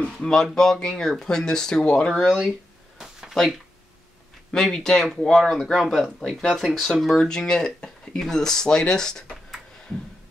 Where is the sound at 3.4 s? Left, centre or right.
Centre.